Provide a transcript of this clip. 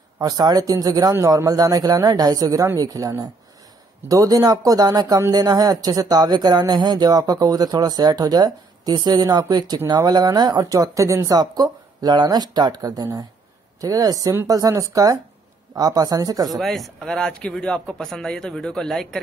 और 350 ग्राम नॉर्मल दाना खिलाना है, 250 ग्राम ये खिलाना है। 2 दिन आपको दाना कम देना है, अच्छे से तावे कराने हैं। जब आपका कबूतर थोड़ा सेट हो जाए, तीसरे दिन आपको एक चिकनावा लगाना है और चौथे दिन से आपको लड़ाना स्टार्ट कर देना है। ठीक है, सिंपल सा नुस्खा है, आप आसानी से कर सकते हैं। अगर आज की वीडियो आपको पसंद आई है तो वीडियो को लाइक।